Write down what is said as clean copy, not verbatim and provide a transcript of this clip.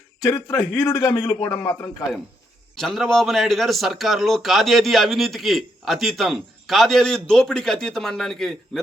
చరిత్రహీనుడిగా మిగిలిపోవడం మాత్రం ఖాయం. చంద్రబాబు నాయుడు గారి సర్కారులో కాదేది అవినీతికి అతీతం, కాదేది దోపిడీకి అతీతం అనడానికి.